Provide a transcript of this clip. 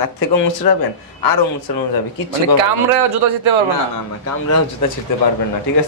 তার থেকেও মুচড়াবেন, আরো মুচড়ানো যাবে, কিচ্ছু মানে কামড়ায়ও জুতা ছিঁড়তে পারবে না। না না, কামড়ায়ও জুতা ছিঁড়তে পারবেন না, ঠিক আছে।